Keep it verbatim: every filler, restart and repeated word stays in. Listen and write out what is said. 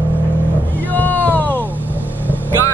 Yo!